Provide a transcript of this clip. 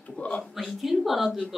とか、まあ、いけるかなというか。